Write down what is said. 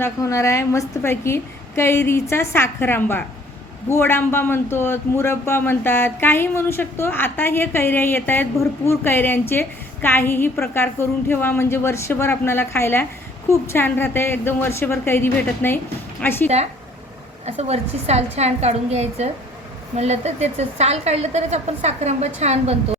दाखवणार आहे मस्तपैकी कैरीचा साखर आंबा. गोड आंबा म्हणतो, मुरब्बा म्हणतात, काही म्हणू शकतो. आता हे कैऱ्या येत आहेत भरपूर. कैऱ्यांचे काहीही प्रकार करून ठेवा, म्हणजे वर्षभर आपल्याला खायला खूप छान राहते. एकदम वर्षभर कैरी भेटत नाही अशी. असं वरची साल छान काढून घ्यायचं म्हणलं तर त्याचं साल काढलं तरच आपण साखर आंबा छान बनतो.